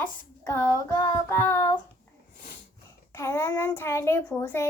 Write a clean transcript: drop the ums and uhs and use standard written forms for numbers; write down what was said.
Go go go. 가난한 자를 보세요.